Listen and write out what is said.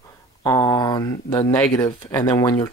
on the negative, and then when you're